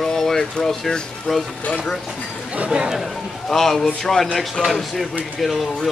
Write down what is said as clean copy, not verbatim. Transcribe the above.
All the way across here to the frozen tundra. We'll try next time to see if we can get a little real.